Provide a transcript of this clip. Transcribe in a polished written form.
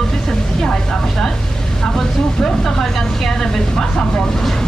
Ein bisschen Sicherheitsabstand. Ab und zu wirft er mal ganz gerne mit Wasserbomben.